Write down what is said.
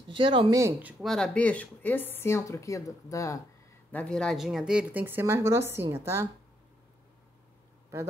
Geralmente, o arabesco, esse centro aqui da viradinha dele tem que ser mais grossinha, tá? Pra dar